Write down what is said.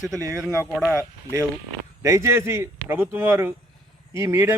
పరిస్థితులు ఏ విధంగా కూడా లేవు. దయచేసి ప్రభుత్వం వారు ఈ మీడియం.